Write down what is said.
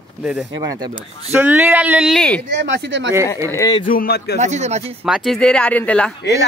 दे दे. हे बनाता blog. Sulli रा लुल्ली. माशी दे, माशी. ए, झूम मत कर. माची दे, माची. माचीस दे रे आर्यन त्याला.